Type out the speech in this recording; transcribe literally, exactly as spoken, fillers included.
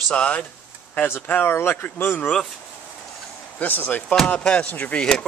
Side has a power electric moonroof. This is a five passenger vehicle.